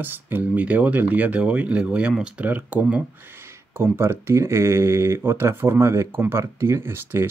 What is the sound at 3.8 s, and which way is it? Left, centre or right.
Speech, right.